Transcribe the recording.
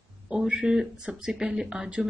और सबसे पहले आज जो